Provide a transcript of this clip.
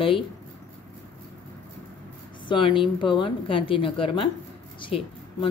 સ્વર્ણિમ ભવન ગાંધીનગરમાં છે.